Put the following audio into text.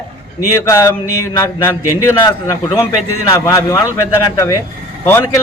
నీ యొక్క నీ నా నా దండి నా కుటుంబం పెద్దది, నా అభిమానులు పెద్దగా అంటావే. పవన్ కళ్యాణ్.